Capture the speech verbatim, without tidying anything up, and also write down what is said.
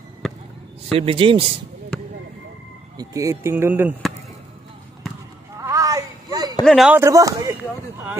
Serve ni James. Ikiiting dun dun. Wala na out ba?